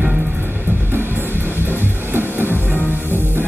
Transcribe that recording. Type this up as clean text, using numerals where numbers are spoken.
(no speech)